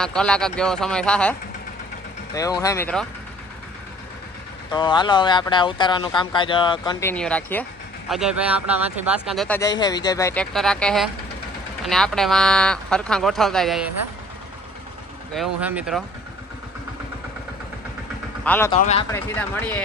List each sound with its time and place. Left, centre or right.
0.0 s speech: centre
4.7 s speech: centre
15.4 s speech: centre
18.4 s speech: centre
18.8 s speech: centre
19.1 s speech: centre